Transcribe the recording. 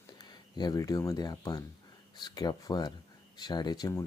या व्हिडिओमध्ये आपण स्कॅपवर शाळेचे मूल्य.